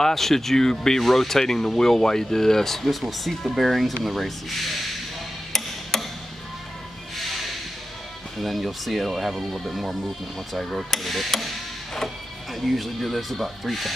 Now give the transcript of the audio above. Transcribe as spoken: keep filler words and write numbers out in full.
Why should you be rotating the wheel while you do this? This will seat the bearings in the races. And then you'll see it'll have a little bit more movement once I rotated it. I usually do this about three times.